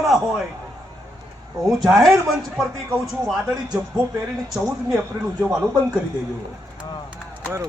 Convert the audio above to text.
હોય તો હું જાહેર મંચ પરથી કહું છું, વાદળી જબ્બો પહેરીને 14મી એપ્રિલ ઉજવવાનું બંધ કરી દેજો.